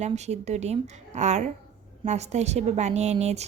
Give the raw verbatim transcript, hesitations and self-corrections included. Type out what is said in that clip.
সিদ্ধ ডিম আর নাস্তা হিসেবে বানিয়ে নিয়েছি।